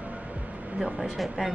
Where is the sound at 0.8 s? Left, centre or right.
Centre.